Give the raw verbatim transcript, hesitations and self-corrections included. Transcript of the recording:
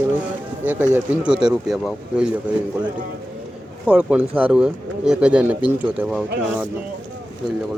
એક હજાર પંચોતેર રૂપિયા ભાવ. જોઈ લો કેરીની ક્વોલિટી, ફળ પણ સારું છે. એક હજાર ને પંચોતેર ભાવ છે આજનો. જોઈ લો.